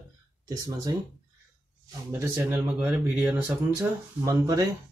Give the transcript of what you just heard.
त्यसमा चाहिँ मेरो च्यानलमा गएर भिडियो हेर्न सक्नुहुन्छ। मन परे।